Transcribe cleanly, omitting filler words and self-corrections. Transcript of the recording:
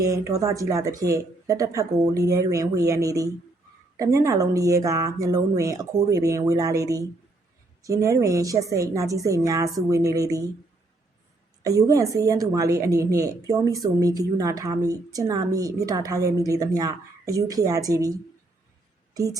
ဒေါသကြီးလာသဖြင့် လက်တစ်ဖက်ကို လေထဲတွင် ဝှေ့ယမ်းနေသည်။တမျက်နှာလုံးနီရဲကာ မျက်လုံးတွင် အခိုးတွေပင် ဝေလာလေသည်။ရင်ထဲတွင် ရှက်စိတ်နာကြည်းစိတ်များ စုဝေးနေလေသည်။အရိုးခံဆင်းရဲသူမလေးအနေနှင့် ပြောမိဆိုမိ ကရုဏာထားမိ ကြင်နာမိ မေတ္တာထားခဲ့မိလေသမျှ အရူးဖြစ်ရချေပြီ။ဒီ